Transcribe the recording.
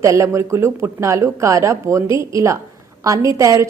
తెల్ల మురుకులు, పుట్నాలు, కార, బూందీ ఇలా అన్ని తయారు.